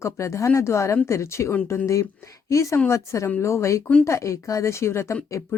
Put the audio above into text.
ప్రధాన ద్వారం తెరిచి ఉంటుంది. ఈ సంవత్సరంలో వైకుంఠ ఏకాదశి వ్రతం ఎప్పుడు?